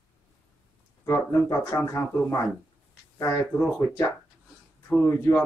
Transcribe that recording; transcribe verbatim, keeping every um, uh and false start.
គាត់នឹងក៏កាន់ខាងព្រហ្មញ្ញតែគ្រោះក៏ចាក់ធ្វើយ